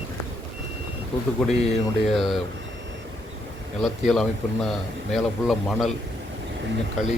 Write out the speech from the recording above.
தூத்துக்குடியினுடைய நிலத்தியல் அமைப்புன்னா மேலே ஃபுல்லாக மணல், கொஞ்சம் களி.